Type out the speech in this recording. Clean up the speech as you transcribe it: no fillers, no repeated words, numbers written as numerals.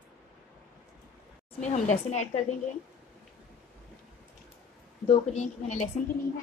इसमें हम लहसुन ऐड कर देंगे। 2 कलियाँ की मैंने लहसुन की ली है।